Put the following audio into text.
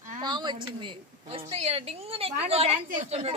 పాము వచ్చింది. వస్తే ఈయన డింగు నెక్కి డాన్స్.